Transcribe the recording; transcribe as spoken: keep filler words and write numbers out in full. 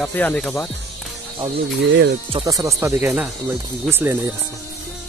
यहाँ पे आने के बाद आप लोग ये छोटा सा रास्ता दिखे है ना, हम लोग घुस लेना यहाँ से।